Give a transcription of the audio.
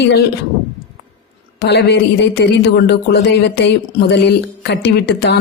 பல பேர் இதை தெரிந்து கொண்டு குலதெய்வத்தை முதலில் கட்டிவிட்டுத்தான்.